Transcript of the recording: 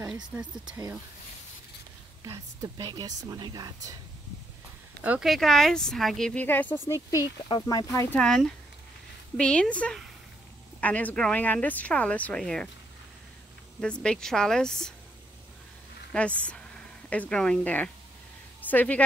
Guys, that's the tail. That's the biggest one I got. Okay guys, I give you guys a sneak peek of my paitan beans, and it's growing on this trellis right here. This big trellis that's is growing there. So if you guys